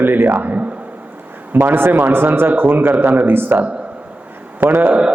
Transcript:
आहे. माणसे माणसांचा खून करताना दिसतात, पण.